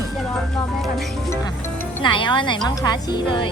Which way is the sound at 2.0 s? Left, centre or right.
Centre.